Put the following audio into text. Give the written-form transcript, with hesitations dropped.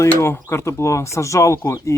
Картоплосаджалку і